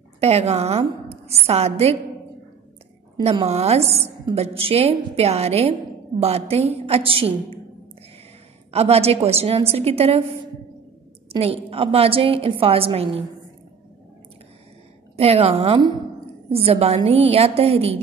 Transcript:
पैगाम, सादिक, नमाज, बच्चे, प्यारे, बातें, अच्छी। अब आ जाए क्वेश्चन आंसर की तरफ, नहीं, अब आ जाए अल्फाज मायनी। पैगाम ज़बानी या तहरीरी।